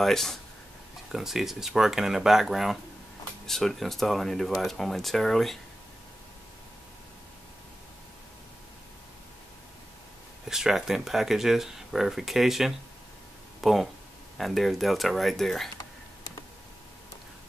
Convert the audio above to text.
As you can see, it's working in the background. It should install on your device momentarily. Extracting packages, verification, boom, and there's Delta right there.